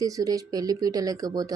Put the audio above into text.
సురేష్ పెళ్లి పీటలెక్కబోతారు.